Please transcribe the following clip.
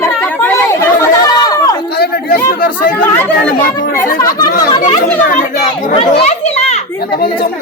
DSP గారు cycle చెప్పండి మాకు.